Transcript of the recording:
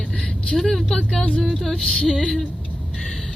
Что там показывают вообще?